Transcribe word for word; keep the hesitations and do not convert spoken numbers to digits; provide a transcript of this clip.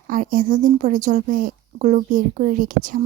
আর এতদিন পরে জলপাইগুলো বের করে রেখেছে। আমার।